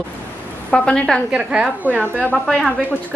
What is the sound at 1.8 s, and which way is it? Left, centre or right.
Speech, right.